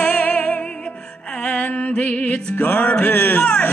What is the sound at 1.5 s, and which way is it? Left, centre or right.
Music, left.